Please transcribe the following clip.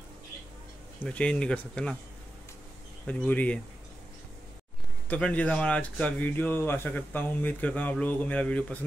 मैं चेंज नहीं कर सकता ना, मजबूरी है। तो फ्रेंड ये था हमारा आज का वीडियो। आशा करता हूँ, उम्मीद करता हूँ आप लोगों को मेरा वीडियो पसंद।